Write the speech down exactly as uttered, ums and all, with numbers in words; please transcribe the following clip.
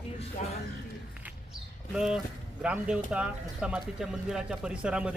शांती. आपलं ग्रामदेवता मुक्तामातेच्या मंदिराच्या परिसरामध्ये.